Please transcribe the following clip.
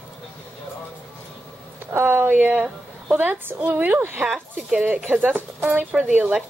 Oh, yeah. Well, we don't have to get it because that's only for the